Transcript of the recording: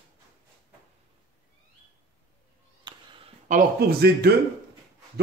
Alors pour Z2,